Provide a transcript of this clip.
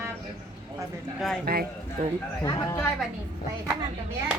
ไปเป็นจ้อย ไปตรง มาบักจ้อยบัดนี้ไปทางนั้นกับแม่